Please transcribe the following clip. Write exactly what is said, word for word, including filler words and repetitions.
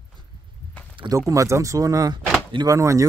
Donc madzamsona ini vanu wanye.